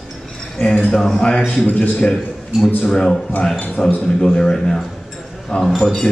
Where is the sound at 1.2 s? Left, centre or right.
Left.